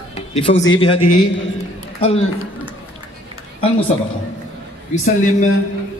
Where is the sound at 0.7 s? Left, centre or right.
Centre.